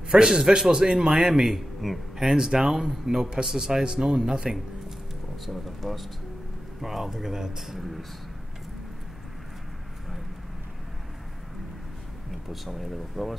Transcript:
Freshest vegetables in Miami. Hands down, no pesticides, no nothing. Salad first. Wow, look at that. Like this. Right. And put some edible flowers.